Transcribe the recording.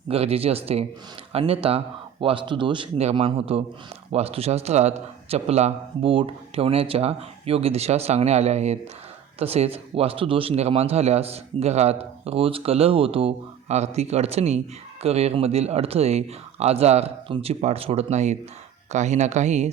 गरजेचे असते, अन्यथा वास्तुदोष निर्माण होतो. वास्तुशास्त्रात चपला, बूट ठेवण्याच्या योग्य दिशा सांगण्यात आल्या आहेत. तसेच वास्तुदोष निर्माण झाल्यास घरात रोज कलह होतो, आर्थिक अडचणी, करिअरमधील अडथळे, आजार तुमची पाठ सोडत नाहीत. काही ना काही.